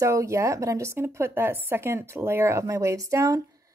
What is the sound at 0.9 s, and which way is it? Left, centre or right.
Speech, right.